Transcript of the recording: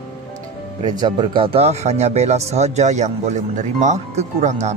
Redza berkata hanya Bella sahaja yang boleh menerima kekurangan.